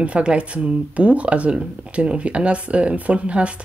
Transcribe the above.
Im Vergleich zum Buch, also den irgendwie anders empfunden hast.